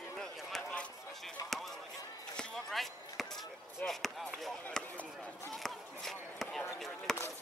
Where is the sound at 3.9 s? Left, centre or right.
Centre.